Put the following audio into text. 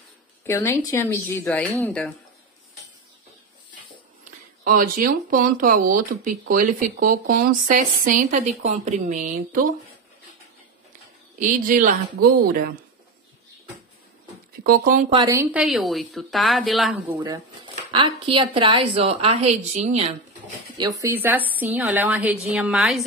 Que eu nem tinha medido ainda. Ó, de um ponto ao outro picô, ele ficou com 60 de comprimento e de largura ficou com 48, tá? De largura. Aqui atrás, ó, a redinha, eu fiz assim, olha, é uma redinha mais